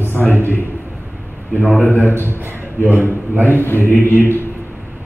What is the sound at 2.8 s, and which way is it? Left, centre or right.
Speech, right.